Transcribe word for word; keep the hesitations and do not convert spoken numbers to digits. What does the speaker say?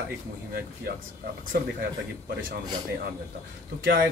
एक मुहिम है, क्योंकि अक्सर देखा जाता है कि परेशान हो जाते हैं आम जनता, तो क्या है?